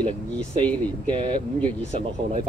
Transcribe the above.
2024年嘅5月26號禮拜。